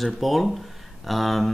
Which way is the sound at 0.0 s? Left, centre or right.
Centre.